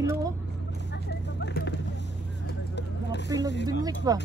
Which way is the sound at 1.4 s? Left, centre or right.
Left.